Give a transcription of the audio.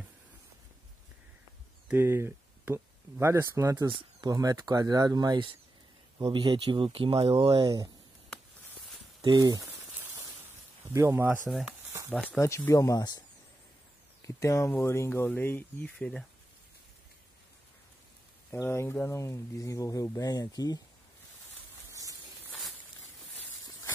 Ter várias plantas por metro quadrado, mas o objetivo aqui maior é ter biomassa, né? Bastante biomassa. Aqui tem uma moringa oleifera. Ela ainda não desenvolveu bem aqui.